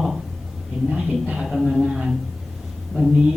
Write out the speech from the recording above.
เห็นหน้าเห็นตากันมานาน วันนี้